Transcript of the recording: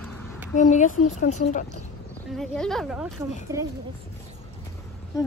Mi amiga se nos cansó un rato. Me dio el dolor como 3 veces.